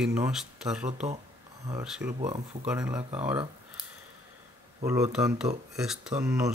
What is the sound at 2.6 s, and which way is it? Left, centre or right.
Speech, centre.